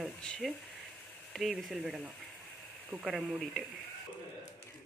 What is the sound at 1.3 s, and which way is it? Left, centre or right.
Speech, centre.